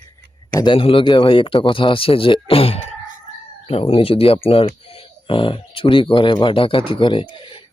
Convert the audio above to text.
দেন হলো গিয়ে ভাই একটা কথা আছে যে উনি যদি আপনার চুরি করে বা ডাকাতি করে।